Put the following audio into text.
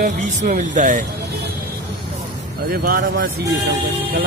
20 में मिलता है। अरे बारहमासी है सब।